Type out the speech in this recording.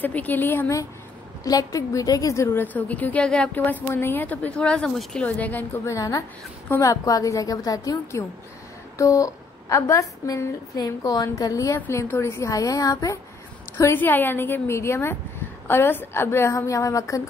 Recipe के लिए हमें इलेक्ट्रिक बीटर की ज़रूरत होगी, क्योंकि अगर आपके पास वो नहीं है तो फिर थोड़ा सा मुश्किल हो जाएगा इनको बनाना। वो मैं आपको आगे जाके बताती हूँ क्यों। तो अब बस मैंने फ्लेम को ऑन कर लिया है। फ्लेम थोड़ी सी हाई है यहाँ पे, थोड़ी सी हाई आने के मीडियम है। और बस अब हम यहाँ पर मक्खन।